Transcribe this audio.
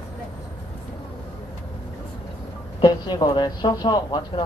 停止信号です。少々お待ちください。